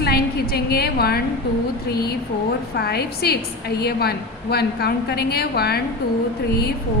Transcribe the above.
Line खींचेंगे 1 2 3 4 5 6। आइए 1 1 count करेंगे 1 2 3 4।